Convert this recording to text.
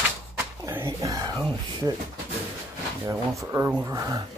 Hey, oh shit. Got one for her, one for her.